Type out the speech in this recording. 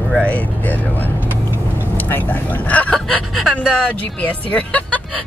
Right, the other one. Like that one. I'm the GPS here.